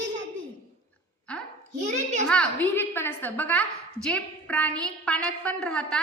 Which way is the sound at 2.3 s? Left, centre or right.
Centre.